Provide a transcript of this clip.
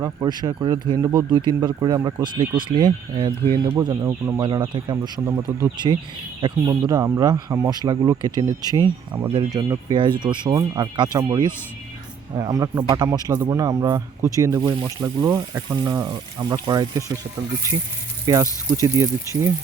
পরিষ্কার করে ধুয়ে নেবো, 2-3 বার করে আমরা কষলিয়ে কষলিয়ে ধুয়ে নেবো যেন কোনো ময়লা না থাকে। আমরা সুন্দর মতো ধুচ্ছি। এখন বন্ধুরা আমরা মশলাগুলো কেটে নিচ্ছি। আমাদের জন্য পেঁয়াজ, রসুন আর কাঁচামরিচ। আমরা কোনো বাটা মশলা দেবো না, আমরা কুচিয়ে নেবো এই মশলাগুলো। এখন আমরা কড়াইতে সরষের তেল দিচ্ছি, পেঁয়াজ কুচি দিয়ে দিচ্ছি।